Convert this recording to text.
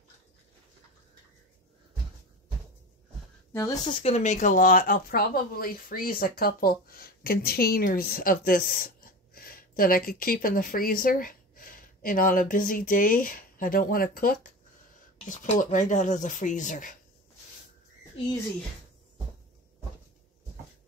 Now this is going to make a lot. I'll probably freeze a couple containers of this that I could keep in the freezer. And on a busy day, I don't want to cook, just pull it right out of the freezer. Easy.